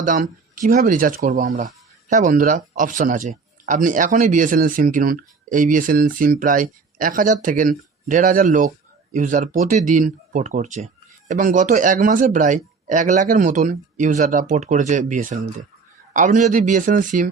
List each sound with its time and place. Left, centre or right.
0.0 s speech: right